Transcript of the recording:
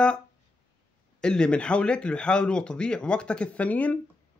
اللي من حولك اللي بيحاولوا تضييع وقتك الثمين.